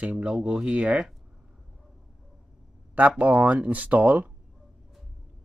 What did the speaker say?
Same logo here. Tap on install.